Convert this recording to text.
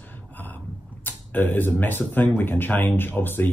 Is a massive thing. We can change, obviously,